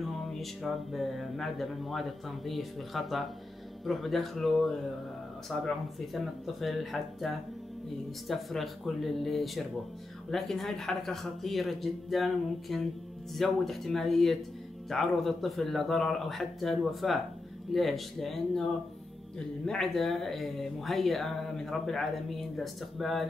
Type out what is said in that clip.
يشرب مادة من مواد التنظيف بالخطأ، بروح بدخلوا أصابعهم في فم الطفل حتى يستفرغ كل اللي شربه. ولكن هاي الحركة خطيرة جدا، ممكن تزود احتمالية تعرض الطفل لضرر أو حتى الوفاة. ليش؟ لأنه المعدة مهيئة من رب العالمين لاستقبال.